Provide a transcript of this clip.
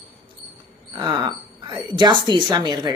ஜாஸ்தி இஸ்லாமியர்கள்.